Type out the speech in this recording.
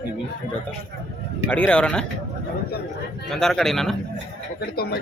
ఇవి జత అడిగిరా ఎవరన్నా? ఎంత వరకు అడిగినా? 1.90.